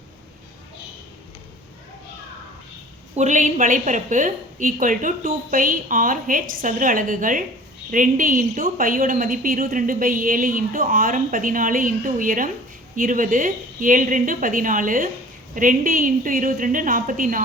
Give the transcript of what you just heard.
உருளையின் வலைப்பரப்பு equal to 2 pi r h சதுர அலகுகள். 2 இன்ட்டு பையோட மதிப்பு 22/7 இன்ட்டு ஆரம் 14 இன்ட்டு உயரம் 20, 7 2 14, 2 இன்ட்டு 22 44.